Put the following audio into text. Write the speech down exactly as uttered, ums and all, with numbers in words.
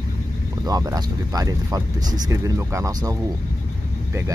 Mandar um abraço pra aquele parente, fala que precisa inscrever no meu canal, senão eu vou pegar.